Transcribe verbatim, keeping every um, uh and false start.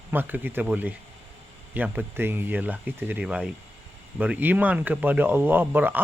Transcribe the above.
Maka kita boleh. Yang penting ialah kita jadi baik. Beriman kepada Allah,